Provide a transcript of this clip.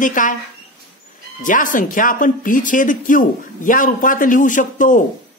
काय? ज्या संख्या आपण पी छेद क्यू या रूपात लिहू शकतो.